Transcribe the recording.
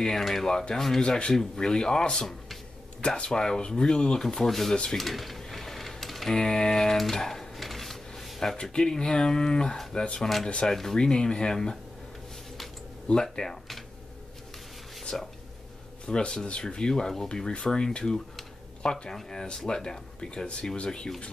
The animated Lockdown, and it was actually really awesome. That's why I was really looking forward to this figure. And after getting him, that's when I decided to rename him Letdown. So, for the rest of this review, I will be referring to Lockdown as Letdown because he was a huge